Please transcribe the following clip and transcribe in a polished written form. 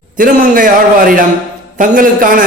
திருமங்கை ஆழ்வாரிடம் தங்களுக்கான